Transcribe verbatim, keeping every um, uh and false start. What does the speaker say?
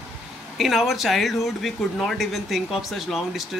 In our childhood, we could not even think of such long distance.